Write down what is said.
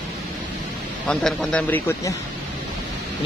Konten-konten berikutnya.